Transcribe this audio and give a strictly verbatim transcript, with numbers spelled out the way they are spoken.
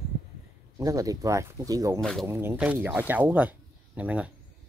Cũng rất là tuyệt vời, nó chỉ rụng mà rụng những cái vỏ chấu thôi nè mọi người.